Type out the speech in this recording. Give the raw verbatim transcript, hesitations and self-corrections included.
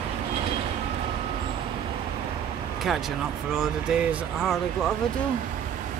Catching up for all the days I hardly got a video.